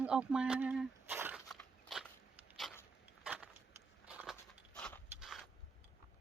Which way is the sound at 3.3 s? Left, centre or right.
Centre.